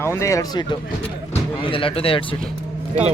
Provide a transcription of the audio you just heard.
ಅವಂದೇ ಎರಡು ಸೀಟು, ಅವಂದೇ ಲಡ್ಡುದೇ ಎರಡು ಸೀಟು.